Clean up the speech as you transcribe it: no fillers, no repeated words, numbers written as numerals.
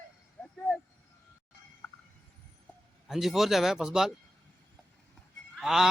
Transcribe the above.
5 4 தேவை. First ball.